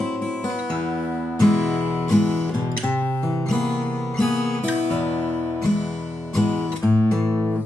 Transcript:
(no speech)